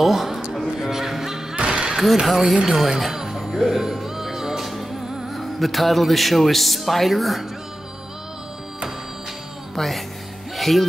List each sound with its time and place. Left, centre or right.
0.0 s speech: centre
0.7 s music: centre
1.6 s a sound: right
1.9 s speech: centre
2.8 s music: centre
5.3 s speech: centre
9.8 s speech: centre
10.5 s music: centre